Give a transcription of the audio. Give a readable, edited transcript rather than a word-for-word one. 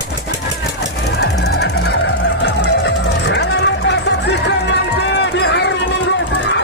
Jangan lupa saksikan nanti di hari Minggu.